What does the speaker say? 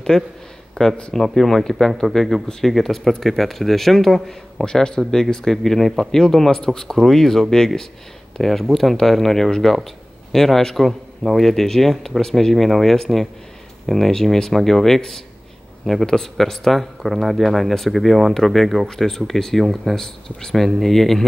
Taip, kad nuo pirmo iki penkto bėgių bus lygiai tas pats kaip 40, o šeštas bėgis kaip grynai papildomas toks kruizo bėgis. Tai aš būtent tą ir norėjau išgaut. Ir aišku, nauja dėžė, ta prasme žymiai naujesnė, jinai žymiai smagiau veiks negu ta supersta, kur aną dieną nesugebėjau antro bėgio aukštais sūkiais įjungt, nes, ta prasme,